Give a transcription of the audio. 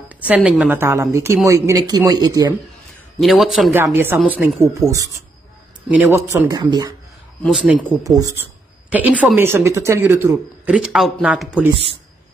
Seen nañ ma nataalam bi. Kii mooy, ñu ne kii mooy ATM. Ñu ne Watson Gambia sax mos nañ koo post. Ñu ne Watson Gambia mos nañ koo post. Te information bi, to tell you the truth, reach out naa to police.